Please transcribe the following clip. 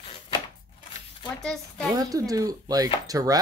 What does that We'll have to do, like, to wrap.